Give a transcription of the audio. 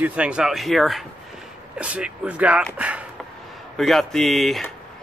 Few things out here. See, we've got the